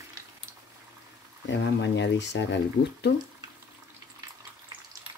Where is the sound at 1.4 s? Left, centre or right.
Left.